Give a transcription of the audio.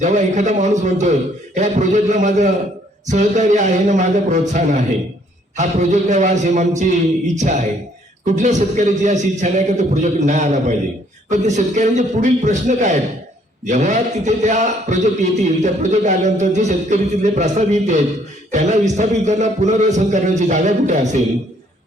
जेव्हा एखादा माणूस म्हणतोय, या प्रोजेक्टला माझं सहकार्य आहे ना, माझं प्रोत्साहन आहे, हा प्रोजेक्ट यावा अशी आमची इच्छा आहे. कुठल्या शेतकऱ्याची अशी इच्छा नाही का तो प्रोजेक्ट नाही आला पाहिजे. पण ते शेतकऱ्यांचे पुढील प्रश्न काय आहेत? जेव्हा तिथे त्या प्रोजेक्ट येतील, त्या प्रोजेक्ट आल्यानंतर जे शेतकरी तिथले प्रस्तावित आहेत त्यांना विस्थापित त्यांना पुनर्वसन करण्याची जागा कुठे असेल?